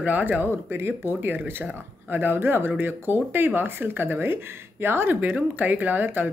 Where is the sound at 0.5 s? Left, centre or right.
Right.